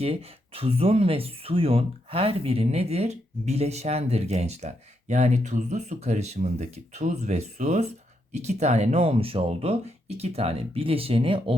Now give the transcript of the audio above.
Tuzun ve suyun her biri nedir? Bileşendir gençler. Yani tuzlu su karışımındaki tuz ve su iki tane ne olmuş oldu? İki tane bileşeni.